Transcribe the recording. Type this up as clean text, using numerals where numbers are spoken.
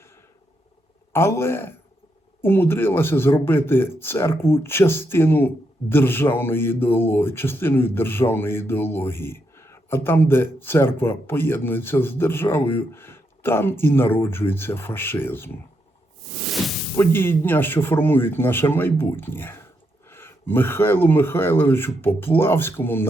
Але умудрилася зробити церкву частиною державної ідеології. А там, де церква поєднується з державою, там і народжується фашизм. Події дня, що формують наше майбутнє. Михайлу Михайловичу Поплавському.